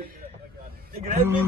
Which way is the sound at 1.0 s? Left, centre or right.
Right.